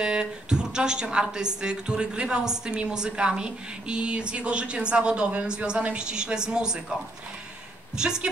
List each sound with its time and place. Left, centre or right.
0.0 s a woman's voice: centre
8.0 s a woman's voice: centre